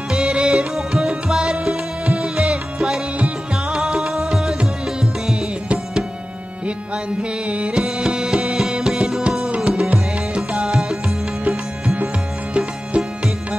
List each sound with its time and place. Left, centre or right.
0.1 s music: centre
7.2 s music: right
7.8 s music: centre
9.7 s music: centre
12.5 s music: right